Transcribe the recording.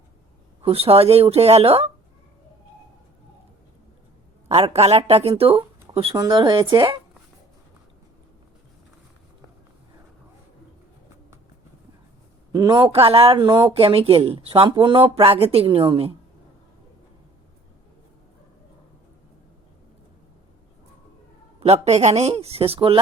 খুব সহজেই উঠে গেল। আর কালারটা কিন্তু খুব সুন্দর হয়েছে। No colour no chemical, সম্পূর্ণ প্রাকৃতিক নিয়মে। ব্লগটা এখানেই শেষ করলাম।